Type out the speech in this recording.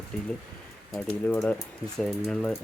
അടിയിൽ ഇവിടെ സെയിലിനുള്ള.